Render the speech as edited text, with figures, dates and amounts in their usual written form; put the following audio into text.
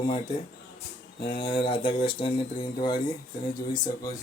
માટે રાધા કૃષ્ણની પ્રિન્ટ વાળી તમે જોઈ શકો છો.